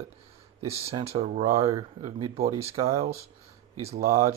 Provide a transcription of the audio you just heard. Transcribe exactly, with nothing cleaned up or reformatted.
This center row of mid-body scales is large.